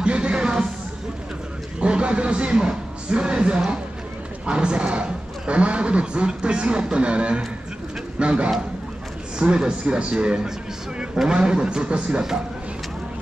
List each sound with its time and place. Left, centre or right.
0.0 s music: right
1.8 s a man's voice: right